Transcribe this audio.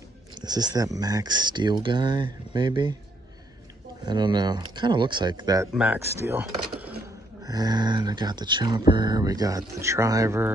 Is this that Max Steel guy, maybe? I don't know. Kind of looks like that Max Steel. And I got the chopper. We got the driver.